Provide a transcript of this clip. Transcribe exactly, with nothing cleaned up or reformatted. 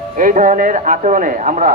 এই ধরনের আচরণে আমরা।